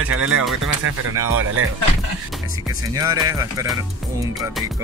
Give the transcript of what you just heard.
Chale, Leo, que te me haces esperar una hora, Leo. Así que, señores, va a esperar un ratico.